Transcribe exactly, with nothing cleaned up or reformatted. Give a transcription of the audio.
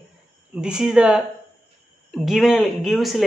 This is the given Gibbs.